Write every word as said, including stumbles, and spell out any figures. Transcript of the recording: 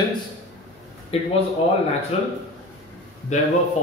Since it was all natural, there were